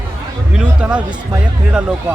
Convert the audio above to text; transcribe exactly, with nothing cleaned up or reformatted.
ವಿನೂತನ ವಿಸ್ಮಯ ಕ್ರೀಡಾಲೋಕ.